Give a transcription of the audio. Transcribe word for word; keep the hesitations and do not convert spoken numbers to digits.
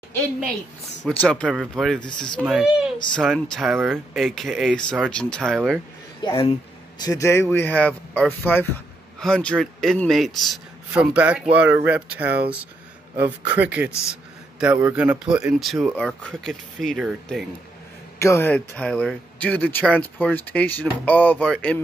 Inmates. What's up, everybody? This is my son, Tyler, A K A Sergeant Tyler. Yeah. And today we have our five hundred inmates from Backwater Reptiles of crickets that we're gonna put into our cricket feeder thing. Go ahead, Tyler. Do the transportation of all of our inmates.